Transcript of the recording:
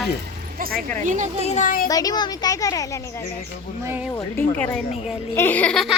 बडी mummy काय करायला निघाले? वोटिंग करायला निघाली.